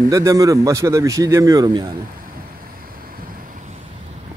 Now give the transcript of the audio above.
De demirim. Başka da bir şey demiyorum yani.